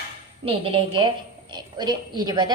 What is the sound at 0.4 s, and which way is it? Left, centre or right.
A woman's voice, right.